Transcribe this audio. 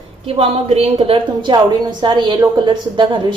किंवा मग green colour, तुमच्या आवडीनुसार येलो कलर सुद्धा घालू.